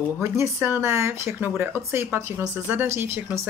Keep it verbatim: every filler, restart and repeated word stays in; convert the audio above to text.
Hodně silné, všechno bude odsejpat, všechno se zadaří, všechno se